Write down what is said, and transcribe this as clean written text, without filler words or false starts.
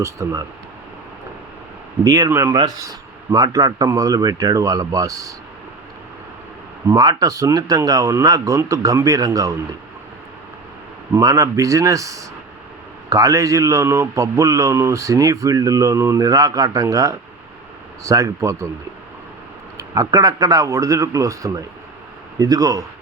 చూస్తున్నారు. Dear members, మాట్లాడటం మొదలుపెట్టాడు వాళ్ళ బాస్. మాట సున్నితంగా ఉన్నా గొంతు గంభీరంగా ఉంది. మన బిజినెస్ కాలేజీల్లోనూ, పబ్బుల్లోనూ, సినీ ఫీల్డ్లోనూ నిరాకాటంగా సాగిపోతుంది. అక్కడక్కడ ఒడిదుడుకులు వస్తున్నాయి. ఇదిగో.